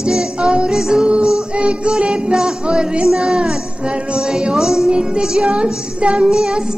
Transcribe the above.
آرزو ای گل بهار من، برای امید جان دمی از.